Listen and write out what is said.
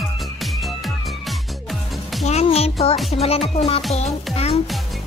Yan, ngayon po, simulan na po natin ang